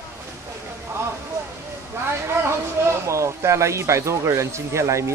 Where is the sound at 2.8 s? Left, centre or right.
Right.